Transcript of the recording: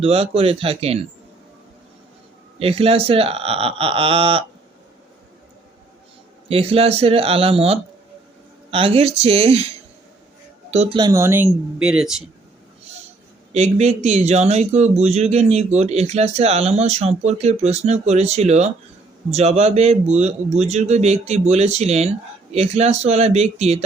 দোয়া করে থাকেন। এখলাসের আলামত আগের চেয়ে তোতলামি অনেক বেড়েছে। এক ব্যক্তি জনৈক বুজুর্গের নিকট এখলাসের আলামত সম্পর্কে প্রশ্ন করেছিল। জবাবে বুজুর্গ ব্যক্তি বলেছিলেন, এখলাসওয়ালা ব্যক্তি।